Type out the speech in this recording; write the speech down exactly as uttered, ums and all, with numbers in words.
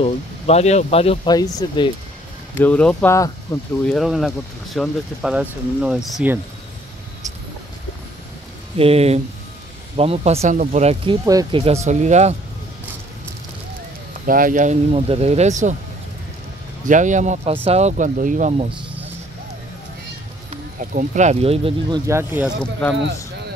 Varios, varios países de, de Europa contribuyeron en la construcción de este palacio en mil novecientos. Eh, vamos pasando por aquí, pues, qué casualidad. Ya, ya venimos de regreso. Ya habíamos pasado cuando íbamos a comprar y hoy venimos ya que ya compramos.